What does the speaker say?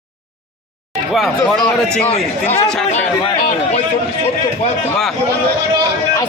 বাহ, বড় বড় চিংড়ি 360 টাকা মাত্র। 65, 70, 75। বাহ।